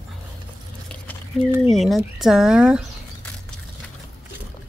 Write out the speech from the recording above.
นี่นะจ๊ะ